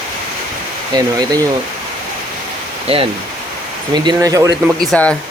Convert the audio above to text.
Ayan, makita nyo. Ayan. Sumindi na siya ulit na mag-isa.